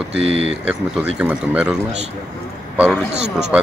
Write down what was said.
Ότι έχουμε το δίκαιο με το μέρος μας, παρόλο τις προσπάθειες.